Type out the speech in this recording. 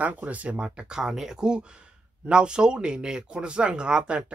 တန်း80မှာတစ်ခါနဲ့အခုနောက်ဆုံးအနေနဲ့85သန်း။